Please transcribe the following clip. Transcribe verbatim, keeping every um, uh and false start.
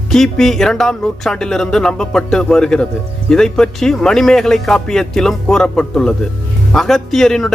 கிபி இரண்டாம் நூற்றாண்டிலிருந்து நம்பப்பட்டு வருகிறது. இதை பற்றி மணிமேகலை காப்பியத்திலும் கூறப்பட்டுள்ளது. அகத்தியரினுடைய